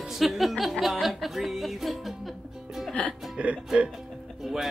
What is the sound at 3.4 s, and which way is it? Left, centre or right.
Speech, right.